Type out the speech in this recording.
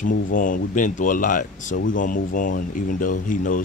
Move on. We've been through a lot, so we're gonna move on, even though he knows.